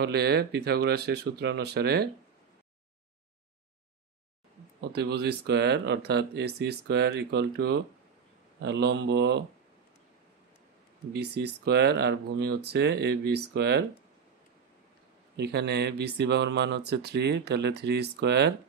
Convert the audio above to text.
তাহলে পিথাগোরাসের সূত্র অনুসারে অতিভুজ স্কোয়ার অর্থাৎ AC square equal to লম্ব বিসি স্কোয়ার আর ভূমি হচ্ছে AB square. এখানে বিসি বাহুর মান হচ্ছে 3, তাহলে 3 স্কোয়ার।